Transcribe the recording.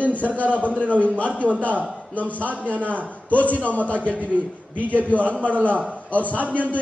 ಸರ್ಕಾರ ಬಂದ್ರೆ ನಾವು ಹಿಂಗೆ ಮಾಡ್ತೀವಂತ ನಮ್ಮ ಸಾಧನೆಯನ್ನ ತೋರಿಸಿ ನಾವು ಮತ ಕೇಳ್ತೀವಿ. ಬಿಜೆಪಿ ಅವ್ರು ಹಂಗ್ ಮಾಡಲ್ಲ, ಅವ್ರ ಸಾಧನೆ ಅಂತೂ.